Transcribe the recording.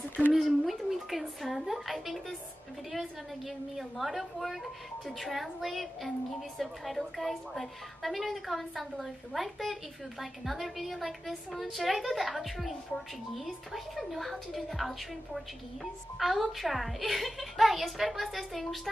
Estou mesmo muito, muito cansada. I think this video is gonna give me a lot of work to translate and give you subtitles, guys, but let me know in the comments down below if you liked it, if you'd like another video like this one. Should I do the outro in Portuguese? Do I even know how to do the outro in Portuguese? I will try. Bem, eu espero que vocês tenham gostado.